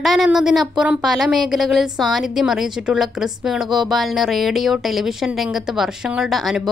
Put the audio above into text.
നടൻ എന്നതിനപ്പുറം പല മേഖലകളിൽ സാന്നിധ്യമറിയിച്ചിട്ടുള്ള ക്രിസ് വേണുഗോപാലിന് റേഡിയോ, ടെലിവിഷൻ രംഗത്ത് വർഷങ്ങളുടെ അനുഭവം.